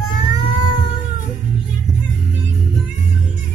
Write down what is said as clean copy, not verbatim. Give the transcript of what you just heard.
(no speech)